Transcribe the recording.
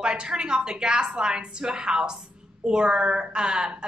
By turning off the gas lines to a house or a